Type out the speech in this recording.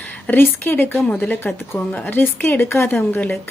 Risk எடுக்க முதல்ல கற்றுக்கோங்க. ரிஸ்க் எடுக்காதவங்களுக்கு.